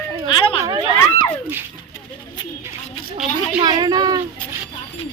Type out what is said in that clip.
আরো মারবো। মারে না।